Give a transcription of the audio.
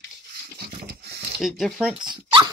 See the difference?